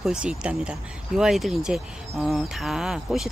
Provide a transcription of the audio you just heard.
볼 수 있답니다. 이 아이들 이제 다 꽃이.